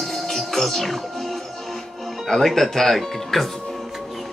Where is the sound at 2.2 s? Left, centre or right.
Centre.